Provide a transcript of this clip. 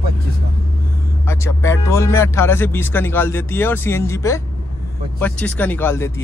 25 का। अच्छा, पेट्रोल में 18 से 20 का निकाल देती है और सीएनजी पे 25 का निकाल देती है।